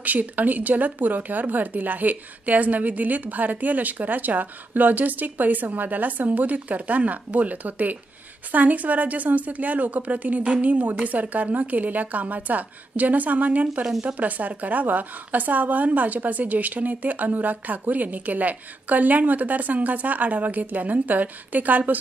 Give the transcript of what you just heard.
सुरक्षित आणि जलद पुरवठ्यावर भर दिला आहे. ते आज नवी दिल्लीत भारतीय लष्कराच्या लॉजिस्टिक परिसंवादाला संबोधित करताना बोलत होते. स्थानिक स्वराज्य संस्थेतल्या लोकप्रतिनिधींनी मोदी सरकारनं केलेल्या कामाचा जनसामान्यांपर्यंत प्रसार करावा, असं आवाहन भाजपाचे ज्येष्ठ नेते अनुराग ठाकूर यांनी केलंय. कल्याण मतदारसंघाचा आढावा घेतल्यानंतर ते कालपासून.